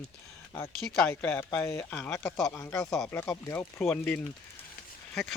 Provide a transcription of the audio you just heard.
ขี้ไก่แกลบไปอ่างละกระสอบอ่างกระสอบแล้วก็เดี๋ยวพรวนดิน ให้